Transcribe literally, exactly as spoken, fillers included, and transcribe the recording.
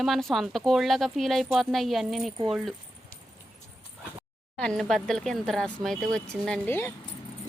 మన సొంత కోళ్ళగా ఫీల్ అయిపోతున్నాయి ఇవన్నీ నీ కోళ్ళు. అన్ని బద్దలకి ఇంత రసం అయితే వచ్చిందండి.